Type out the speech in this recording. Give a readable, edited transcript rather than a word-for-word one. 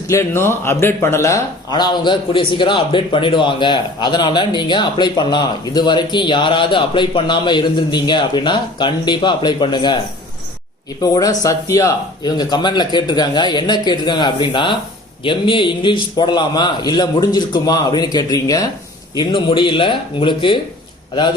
இன்னும் அப்டேட் பண்ணலை. ஆனால் அவங்க கூடிய சீக்கிரம் அப்டேட் பண்ணிடுவாங்க. அதனால நீங்கள் அப்ளை பண்ணலாம். இது வரைக்கும் யாராவது அப்ளை பண்ணாமல் இருந்திருந்தீங்க அப்படின்னா கண்டிப்பாக அப்ளை பண்ணுங்க. இப்போ கூட சத்யா இவங்க கமெண்ட்ல கேட்டிருக்காங்க. என்ன கேட்டிருக்காங்க அப்படின்னா, எம்ஏ இங்கிலீஷ் போடலாமா இல்லை முடிஞ்சிருக்குமா அப்படின்னு கேட்டிருக்கீங்க. இன்னும் முடியல உங்களுக்கு. அதாவது.